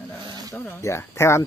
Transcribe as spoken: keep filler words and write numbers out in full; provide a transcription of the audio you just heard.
Tốt rồi. Dạ. Theo anh.